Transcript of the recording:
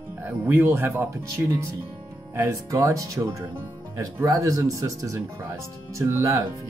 We will have opportunity as God's children, as brothers and sisters in Christ, to love.